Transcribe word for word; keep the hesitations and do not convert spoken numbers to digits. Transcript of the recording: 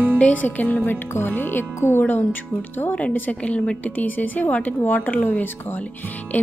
రెండే సెకండ్లు పెట్టుకోవాలి, ఎక్కువ కూడా ఉంచకూడదు. రెండు సెకండ్లు పెట్టి తీసేసి వాటిని వాటర్లో వేసుకోవాలి.